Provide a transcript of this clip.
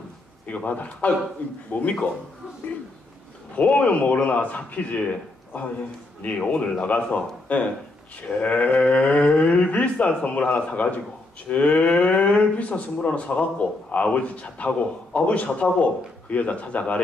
이거 받아라. 아유, 뭡니까? 보면 모르나 잡히지. 아, 예. 니 오늘 나가서 예. 제일 비싼 선물 하나 사가지고. 제일 비싼 선물 하나 사갖고. 아버지 차 타고. 아버지 차 타고. 그 여자 찾아가래.